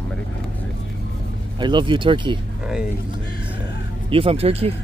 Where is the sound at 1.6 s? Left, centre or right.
Centre.